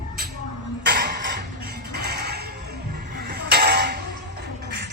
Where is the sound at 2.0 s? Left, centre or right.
Right.